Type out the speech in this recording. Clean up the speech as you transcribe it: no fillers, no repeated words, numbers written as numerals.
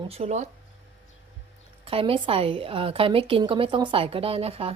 งชูรส ใครไม่ใส่ใครไม่กินก็ไม่ต้องใส่ก็ได้นะคะ